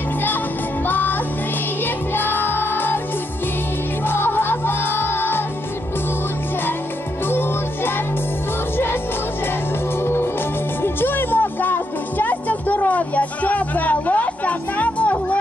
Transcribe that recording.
Пастирі клячуть, і Бога бачуть, тут же, тут же, тут же, тут же, тут. Вінчуємо газду, щастя, здоров'я, щоб велося та могло.